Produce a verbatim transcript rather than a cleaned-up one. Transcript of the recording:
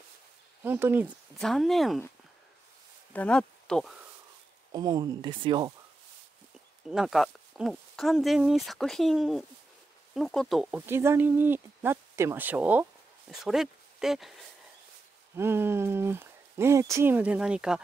本当に残念だなと思うんですよ。なんかもう完全に作品のこと置き去りになってましょう。それってうーんね、チームで何か。